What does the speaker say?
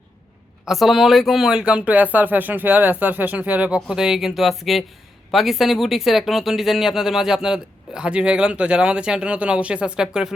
আসসালামু আলাইকুম, welcome to SR Fashion Fair. SR Fashion ফেয়ারের পক্ষ থেকে কিন্তু আজকে পাকিস্তানি বুটিক্সের একটা নতুন ডিজাইন নিয়ে আপনাদের মাঝে আপনারা হাজির হয়ে গেলাম। তো যারা আমাদের চ্যানেলটা নতুন, অবশ্যই সাবস্ক্রাইব করে।